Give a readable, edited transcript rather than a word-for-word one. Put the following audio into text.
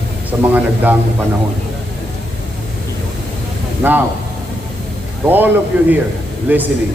Sa mga nagdaang panahon. Now, to all of you here listening,